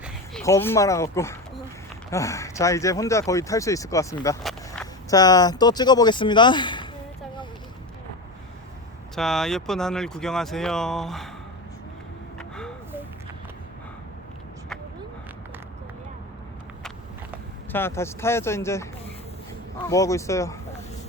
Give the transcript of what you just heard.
겁은 많아갖고. 자, 이제 혼자 거의 탈 수 있을 것 같습니다. 자, 또 찍어보겠습니다. 네, 잠깐만. 자, 예쁜 하늘 구경하세요. 줄은 내 거야. 자, 다시 타야죠. 이제. 뭐 하고 있어요?